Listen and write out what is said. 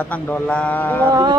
Batang dolar.